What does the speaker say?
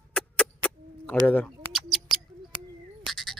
आ जा इधर।